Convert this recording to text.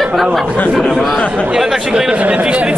Prava. Ale tak všechno nejlepší.